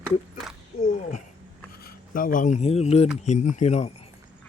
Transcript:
โอ้ ระวังลื่นหินพี่น้อง